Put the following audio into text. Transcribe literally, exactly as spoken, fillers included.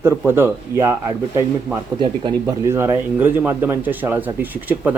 पदं या ॲडव्हर्टाइजमेंटमार्फत या ठिकाणी भरली जाणार आहे. इंग्रजी माध्यमांच्या शाळांसाठी शिक्षक पदां.